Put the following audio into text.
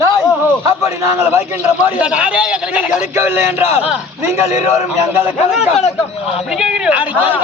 அப்படி நாங்கள் வைக்கின்ற மாதிரி எடுக்கவில்லை என்றால் நீங்கள் இருவரும் எங்களுக்கு அடக்கம். அப்படி கேக்குறியோ?